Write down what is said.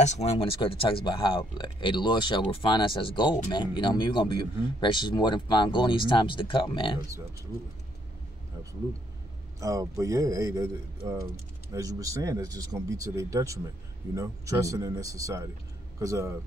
That's when the scripture talks about how, hey, the Lord shall refine us as gold, man. You know what I mean? We're going to be precious more than fine gold in these times to come, man. Yes, absolutely. Absolutely. But yeah, hey, that, as you were saying, that's just going to be to their detriment, you know, trusting in this society. Because